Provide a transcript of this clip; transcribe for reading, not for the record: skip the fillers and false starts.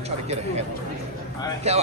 Try to get ahead.